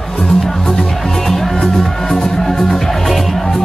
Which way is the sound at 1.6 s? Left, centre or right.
Left.